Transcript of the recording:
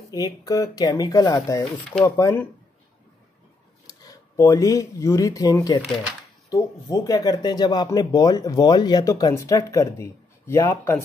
एक केमिकल आता है उसको अपन पॉलीयूरीथेन कहते हैं। तो वो क्या करते हैं, जब आपने वॉल या तो कंस्ट्रक्ट कर दी या आप